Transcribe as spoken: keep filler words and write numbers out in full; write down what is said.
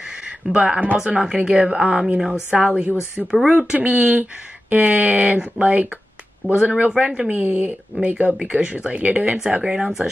But I'm also not gonna give, um, you know, Sally, who was super rude to me and like wasn't a real friend to me, makeup because she's like, you're doing so great on social.